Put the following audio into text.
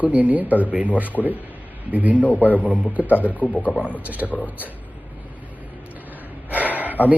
নিয়ে নিয়ে তাদের ব্রেন ওয়াশ করে বিভিন্ন উপায় অবলম্বনকে তাদেরকেও বোকা বানানোর চেষ্টা করা হচ্ছে। আমি